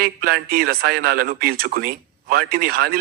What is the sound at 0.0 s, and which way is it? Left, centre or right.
A man's voice, right.